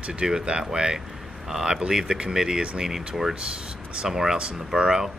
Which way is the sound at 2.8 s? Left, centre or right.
Centre.